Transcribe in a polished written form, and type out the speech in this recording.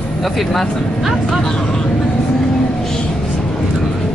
Jag filmar.